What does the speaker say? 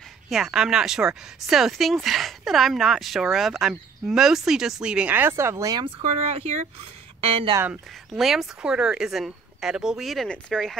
Yeah, I'm not sure. So things that I'm not sure of, I'm mostly just leaving. I also have lambsquarter out here, and lambsquarter is an edible weed, and it's very